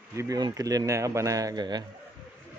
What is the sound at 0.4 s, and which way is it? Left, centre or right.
Speech, right.